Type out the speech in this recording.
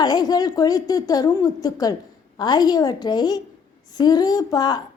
அலைகள் கொழித்து தரும் முத்துக்கள் ஆகியவற்றை சிறு.